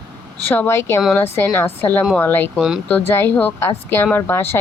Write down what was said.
সবাই কেমন আছেন? আসসালামু আলাইকুম। তো যাই হোক, আজকে আমার বাসায়।